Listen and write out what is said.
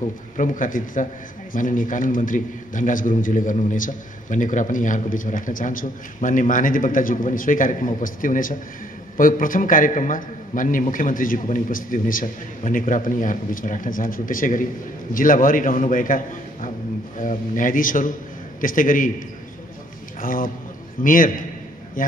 प्रमुख आतिथ्यता माननीय कानुन मन्त्री धनराज गुरुङज्यूले गर्नुहुनेछ भन्ने कुरा पनि यहाँहरूको बिचमा राख्न चाहन्छु। माननीय महाधिवक्ताज्यूको पनि सोही कार्यक्रममा उपस्थिति हुनेछ। प्रथम कार्यक्रममा माननीय मुख्यमन्त्रीज्यूको पनि उपस्थिति हुनेछ भन्ने कुरा पनि यहाँहरूको बिचमा राख्न चाहन्छु। त्यसै गरी जिल्लाभरि रहनुभएका न्यायाधीशहरू, त्यस्तै गरी मेयर।